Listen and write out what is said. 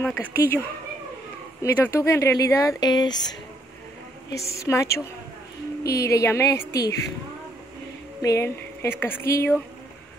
Casquillo. Mi tortuga en realidad es macho y le llamé Steve. Miren, es Casquillo.